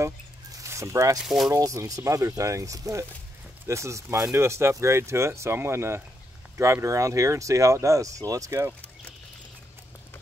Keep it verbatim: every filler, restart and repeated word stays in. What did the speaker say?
Some brass portals and some other things, but this is my newest upgrade to it, so I'm gonna drive it around here and see how it does. So let's go.